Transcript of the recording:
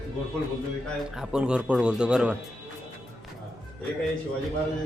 घोरपड बोलतोय काय? आपण घोरपड बोलतो, बरोबर. हे काय शिवाजी महाराज.